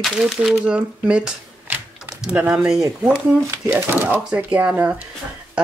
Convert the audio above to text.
Brotdose mit. Und dann haben wir hier Gurken, die essen wir auch sehr gerne.